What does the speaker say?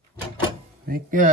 Mikä?